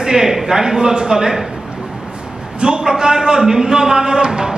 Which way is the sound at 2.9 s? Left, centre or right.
Centre.